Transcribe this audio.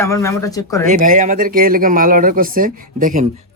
আমার মেমোটা চেক করেন। এই ভাই আমাদেরকে এলাকা মাল অর্ডার করছে, দেখেন।